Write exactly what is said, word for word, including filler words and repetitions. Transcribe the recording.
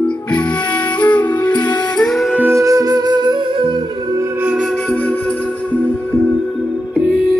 (no speech)